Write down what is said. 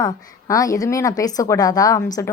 எதுவுமே நான் பேசக்கூடாதா அப்படின்னு சொல்லிட்டு.